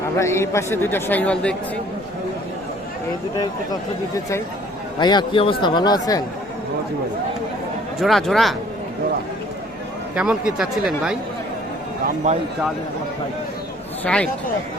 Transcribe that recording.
আমরা এই পাশে দুইটা শাহিওয়াল দেখছি, এই দুটো একটু তথ্য দিতে চাই। ভাইয়া কি অবস্থা, ভালো আছেন? জোড়া জোড়া কেমন কি চাচ্ছিলেন ভাই? দাম ভাই চার্জ 1,60,000। 60।